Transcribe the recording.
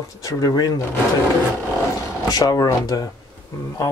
Through the window and take a shower on the.